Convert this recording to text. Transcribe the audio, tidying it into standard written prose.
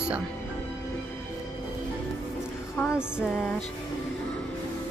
So'm. Hozir.